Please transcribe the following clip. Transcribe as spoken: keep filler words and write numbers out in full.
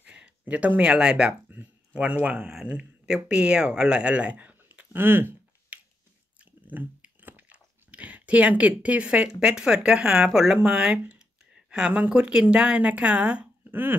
มันจะต้องมีอะไรแบบ หวานหวานเปรี้ยวๆ อร่อยอร่อย อืม ที่อังกฤษที่เบดฟอร์ดก็หาผลไม้ หามังคุดกินได้นะคะ อืม